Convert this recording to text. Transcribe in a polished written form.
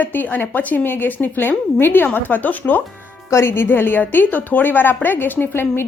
હતી અને પછી મેં ગેસની ફ્લેમ મીડિયમ અથવા તો સ્લો કરી દીધેલી હતી. તો થોડી વાર આપણે ગેસની ફ્લેમ.